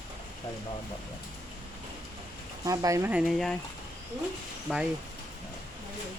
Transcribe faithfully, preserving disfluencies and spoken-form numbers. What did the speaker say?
ใกล้นอนหมดแล้ว หาใบมาให้นายยาย ใบ ไม่